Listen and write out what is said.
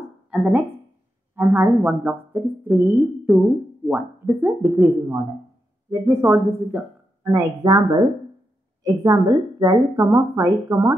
And the next I am having 1 block, that is 3, 2, 1. It is a decreasing order. Let me solve this with an example. Example 12, 5,